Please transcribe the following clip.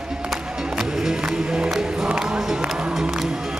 Que je vivais d'étranges drames.